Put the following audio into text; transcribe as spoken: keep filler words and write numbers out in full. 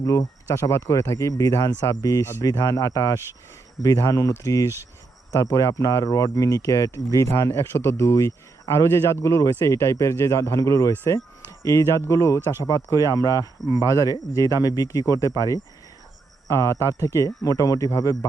গুলো চাষাবাদ করে থাকি, ব্রিধান ছাব্বিশ, ব্রিধান আটাশ, ব্রিধান উনত্রিশ, তারপরে আপনার রড মিনিকেট, ব্রিধান একশত দুই, আরও যে জাতগুলো রয়েছে এই টাইপের যে ধানগুলো রয়েছে, এই জাতগুলো চাষাবাদ করে আমরা বাজারে যে দামে বিক্রি করতে পারি তার থেকে মোটামুটিভাবে।